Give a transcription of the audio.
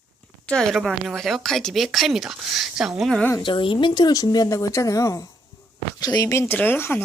자, 여러분 안녕하세요. 카이TV의 카입니다. 자, 오늘은 제가 이벤트를 준비한다고 했잖아요. 그래서 이벤트를 하나.